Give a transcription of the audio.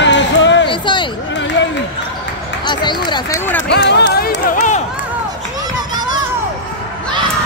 Eso es. Asegura, asegura primero. ¡Va, va!